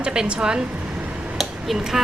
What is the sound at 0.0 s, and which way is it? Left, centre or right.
Speech, centre.